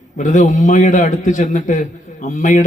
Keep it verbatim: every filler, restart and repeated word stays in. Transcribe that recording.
വെറുതെ ഉമ്മയുടെ അടുത്ത് ചെന്നിട്ട് അമ്മയുടെ.